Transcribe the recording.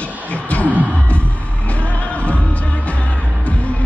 나 혼자.